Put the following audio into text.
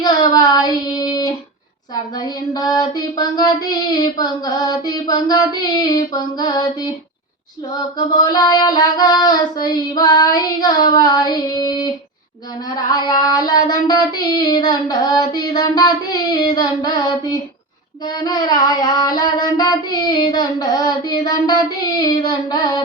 ग बाई. सारजा हिंडती पंगती पंगती पंगती पंगती, श्लोक बोलाया लाग सईबाई ग बाई. गणरायाला दंडती दंडती दंडती दंडती, गणरायाला दंडती दंडती दंडती दंडती.